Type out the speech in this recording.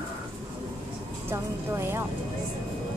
정도예요.